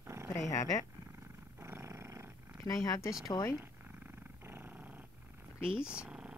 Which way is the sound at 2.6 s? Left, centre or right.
Left.